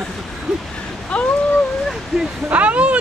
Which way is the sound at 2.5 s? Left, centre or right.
Right.